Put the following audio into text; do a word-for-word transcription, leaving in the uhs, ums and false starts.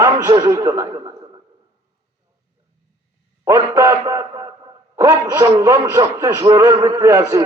শেষ হইত নাই। অর্থাৎ খুব সঙ্গম শক্তি শুয়োরের ভিতরে আছে।